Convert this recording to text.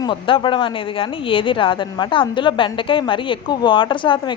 ముద్ద అవ్వడం అనేది కానీ ఏది రాదనమాట. అందులో బెండకాయ మరి ఎక్కువ వాటర్ శాతం.